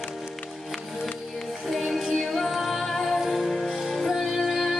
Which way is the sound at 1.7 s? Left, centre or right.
Centre.